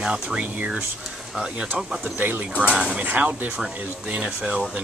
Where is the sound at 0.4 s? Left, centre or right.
Right.